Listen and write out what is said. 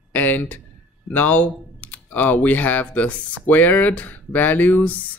And now we have the squared values.